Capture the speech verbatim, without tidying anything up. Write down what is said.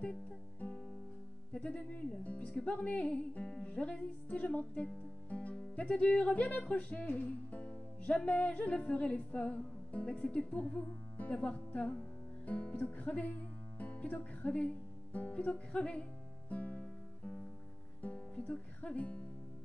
Tête, tête de mule, puisque bornée, je résiste et je m'entête. Tête dure, bien accrochée, jamais je ne ferai l'effort d'accepter pour vous d'avoir tort. Plutôt crever, plutôt crever, plutôt crever, plutôt crever.